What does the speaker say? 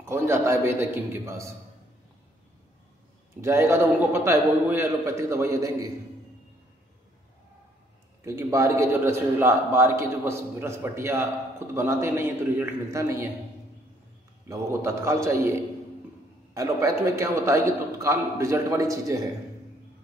कौन जाता है वैद्य हकीम के पास? जाएगा तो उनको पता है वो भी वही एलोपैथिक दवाइयाँ देंगे, क्योंकि बाहर के जो बाहर के जो बस रसपटिया खुद बनाते नहीं है तो रिजल्ट मिलता नहीं है। लोगों को तत्काल चाहिए। एलोपैथ में क्या होता है कि तत्काल रिजल्ट वाली चीज़ें हैं।